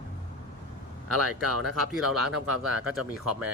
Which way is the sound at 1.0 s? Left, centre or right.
Right.